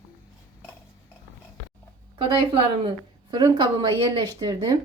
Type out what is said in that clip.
Kadayıflarımı fırın kabıma yerleştirdim.